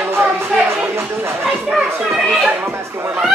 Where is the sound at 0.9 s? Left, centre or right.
Right.